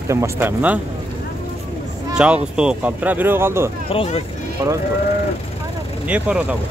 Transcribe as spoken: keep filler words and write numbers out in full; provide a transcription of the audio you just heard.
Баштаймын, а? Жалгыз тоок калыптыр, а бирөө калдыбы? Короз. Корозбу? Эмне порода бул?